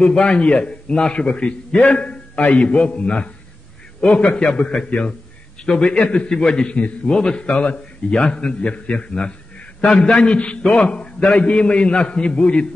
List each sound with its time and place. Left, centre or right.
0.0 s a man's voice: centre